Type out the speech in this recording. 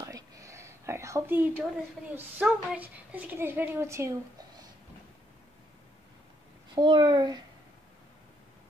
Alright, I hope you enjoyed this video so much. Let's get this video to 4.